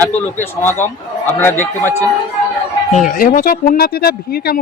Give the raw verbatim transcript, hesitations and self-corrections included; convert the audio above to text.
এত লোকের সমাগম আপনারা দেখতে পাচ্ছেন। হুম, এবছর পুণ্যার্থীদের ভিড় কেমন?